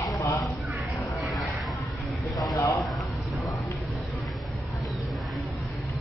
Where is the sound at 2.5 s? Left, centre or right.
Left.